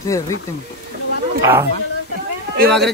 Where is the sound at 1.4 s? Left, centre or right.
Centre.